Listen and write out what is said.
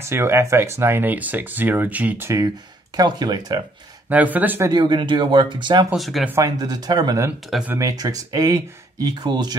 Casio fx9860G2 calculator. Now for this video we're going to do a worked example, so we're going to find the determinant of the matrix A equals